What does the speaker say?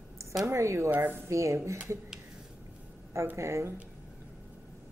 Some of you are being, okay.